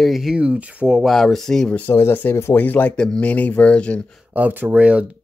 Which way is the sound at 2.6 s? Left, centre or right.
Left.